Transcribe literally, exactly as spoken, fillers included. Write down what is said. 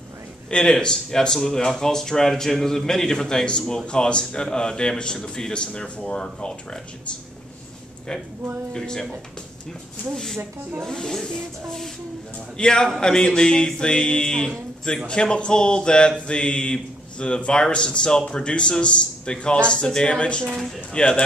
It is, absolutely. Alcohol's a teratogen. Many different things will cause uh, damage to the fetus and therefore are called teratogens. Okay, Would good example. The Zika virus be a teratogen? Yeah, I mean the the the chemical that the the virus itself produces that causes the That's a damage. teratogen? Yeah, that.